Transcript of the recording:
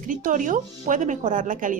Escritorio puede mejorar la calidad.